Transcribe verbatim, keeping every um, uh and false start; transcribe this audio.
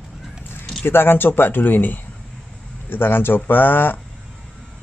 Kita akan coba dulu ini. Kita akan coba.